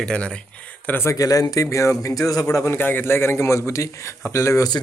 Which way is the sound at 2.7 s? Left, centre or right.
Left.